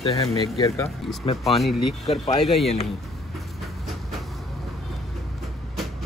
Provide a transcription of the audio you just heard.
हैं make gear का, इसमें पानी लीक कर पाएगा या नहीं।